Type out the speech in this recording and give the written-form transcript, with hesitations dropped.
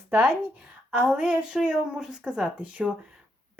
Останній. Але що я вам можу сказати? Що